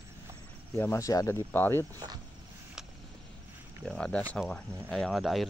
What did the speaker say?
Ya masih ada di parit yang ada sawahnya, yang ada air.